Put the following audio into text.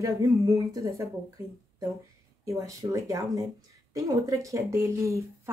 Já vi muito dessa boca, então eu acho legal, né? Tem outra que é dele.